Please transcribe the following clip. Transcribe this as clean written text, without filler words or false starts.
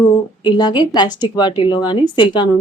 ఇలాగే ప్లాస్టిక్ వాటిల్లో కానీ సిలికాన్.